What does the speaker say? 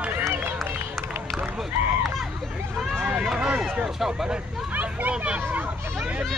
Watch out, buddy.